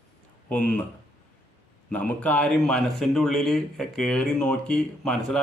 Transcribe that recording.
ഒന്ന്, നമുക്കാരും മനസ്സിന്റെ ഉള്ളിൽ കയറി നോക്കി.